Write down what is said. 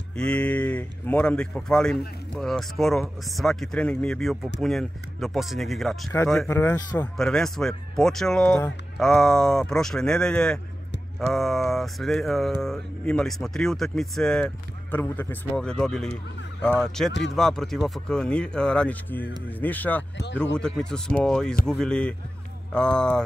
I moram da ih pohvalim, skoro svaki trening mi je bio popunjen do poslednjeg igrača. Kad je prvenstvo? Prvenstvo je počelo prošle nedelje. Imali smo tri utakmice. Prvu utakmicu smo ovde dobili 4-2 protiv OFK Radnički iz Niša. Drugu utakmicu smo izgubili.